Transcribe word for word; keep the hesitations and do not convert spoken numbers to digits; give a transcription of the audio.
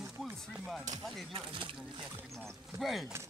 Mukulu Freeman. Pale ndio naletea Freeman. Gwe.